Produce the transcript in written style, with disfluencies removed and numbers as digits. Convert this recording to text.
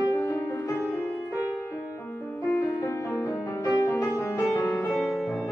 (no speech)